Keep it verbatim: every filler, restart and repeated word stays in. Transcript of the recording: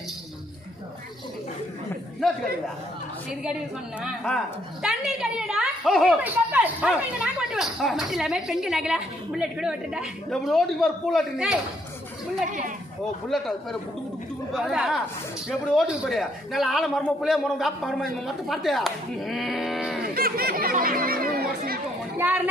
என்ன கடையில? இது கடையில் சொன்னேன். ஆ. தண்ணீர் கடையிலடா. ஓஹோ. கப்பல். ஆ. இங்க நாங்க ஓட்டுவோம். மட்டும் இல்லாம பெண்கள் நாங்களா புல்லட் கூட ஓட்டுறடா. எப்படி ஓட்டுக்கு பாரு பூலாட்டு நீ. ஏய், புல்லட். ஓ, புல்லட் அது பேரு. புட்டு புட்டு புட்டு புட்டு பாரு. எப்படி ஓட்டுக்கு பாரு. நல்லா ஆல மரமா, புளிய மரம், வேப்ப மரமா, இந்த மொத்தம் பார்த்தியா? யாருன்னா?